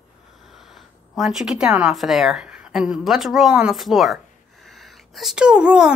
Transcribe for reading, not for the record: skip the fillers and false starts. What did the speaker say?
Why don't you get down off of there and let's roll on the floor. Let's do a roll.